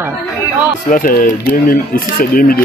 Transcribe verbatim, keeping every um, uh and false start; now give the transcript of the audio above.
Celui-là c'est deux mille, ici c'est deux mille.